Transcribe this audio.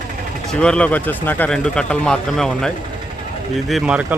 చివరిలోకి వచ్చేసినాక రెండు కట్టలు మాత్రమే ఉన్నాయి. ఇది మరకలు.